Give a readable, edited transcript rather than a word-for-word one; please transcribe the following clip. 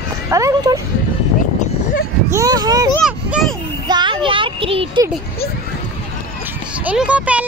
अबे छोड़। ये है यार क्रिएटेड। इनको पहले।